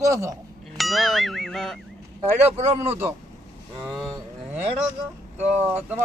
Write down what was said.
કહો છો? ના ના. હેડો પરમણું તો. હેડો તો. તો તમારે.